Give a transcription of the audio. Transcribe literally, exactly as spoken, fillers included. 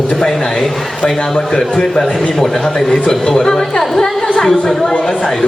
ผมจะไปไหนไปงานวันเกิดเพื่อนไปอะไรมีหมดนะครับในนี้ส่วนตัวด้วย ถ้ามันเกิดเพื่อนก็ใส่ คิวส่วน ลงไปด้วย ตัวก็ใส่